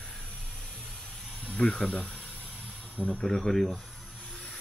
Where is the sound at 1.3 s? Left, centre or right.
Left.